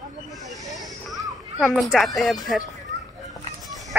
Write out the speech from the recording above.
हम लोग जाते हैं अब घर।